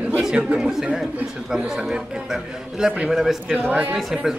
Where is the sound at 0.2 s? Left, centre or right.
Centre.